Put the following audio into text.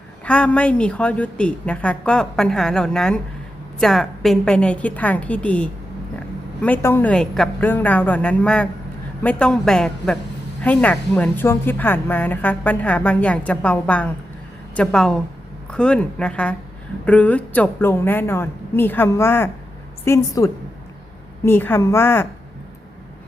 ถ้าไม่มีข้อยุตินะคะ ก็ปัญหาเหล่านั้น จะเป็นไปในทิศทางที่ดี ไม่ต้องเหนื่อยกับเรื่องราวเหล่านั้นมาก ไม่ต้องแบกแบบให้หนักเหมือนช่วงที่ผ่านมานะคะ ปัญหาบางอย่างจะเบาบาง จะเบาขึ้นนะคะ หรือจบลงแน่นอน มีคำว่าสิ้นสุด มีคำว่า